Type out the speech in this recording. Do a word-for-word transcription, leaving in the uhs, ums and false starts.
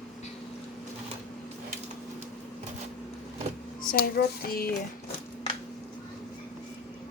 Sairoti.